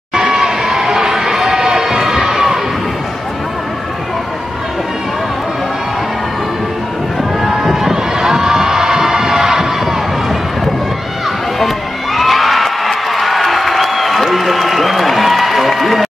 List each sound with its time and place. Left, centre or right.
0.1 s crowd: right
7.4 s a sound: centre
7.9 s cheering: centre
11.6 s crowd: centre